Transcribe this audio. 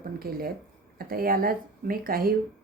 पण केले आहेत. आता यालाच मी काही.